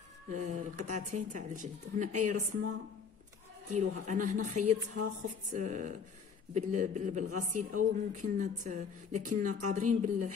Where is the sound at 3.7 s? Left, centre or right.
Right.